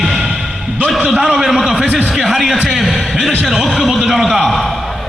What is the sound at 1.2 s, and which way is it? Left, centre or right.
A man's voice, centre.